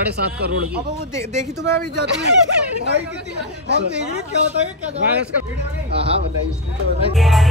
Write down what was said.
7.5 करोड़ की। अब वो देखी तुम्हें अभी जाती हुई भाई कितनी हम देख रहे क्या होता है क्या। हाँ हाँ बताइए, इसकी तो बताइए।